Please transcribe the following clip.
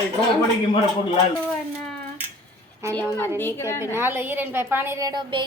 ખબર પડી ગઈ મારા પગ લાલ. હાલો, અમારે નીચે બેન. હાલો હિરેનભાઈ, પાણી રેડો બે.